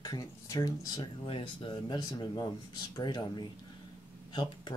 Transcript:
Certain ways, the medicine my mom sprayed on me helped.